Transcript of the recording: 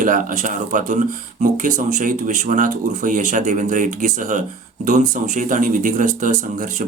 अशा आरोपातून मुख्य संशयित विश्वनाथ उर्फ यशा देवेंद्र इटगीसह दोन संशयित आणि विधिग्रस्त संघर्ष.